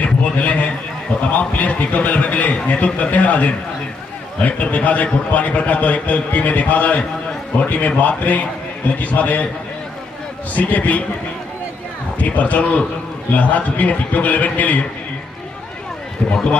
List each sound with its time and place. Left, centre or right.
0.0 s a sound: left
1.3 s a man's voice: left
10.5 s a man's voice: left
12.2 s a man's voice: left